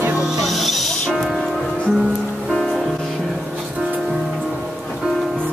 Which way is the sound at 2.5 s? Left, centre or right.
Centre.